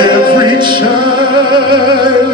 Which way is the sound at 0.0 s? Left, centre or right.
Centre.